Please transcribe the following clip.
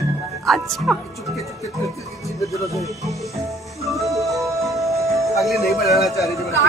अच्छा। चुपके चुपके नजरों से अगली नहीं बनाना चाह रही थी।